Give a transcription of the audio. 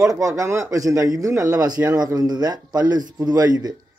கூட பார்க்காம வச்சுருந்தாங்க. இதுவும் நல்ல வசதியான வாக்கில் இருந்தது. பல்லு புதுவாக இது.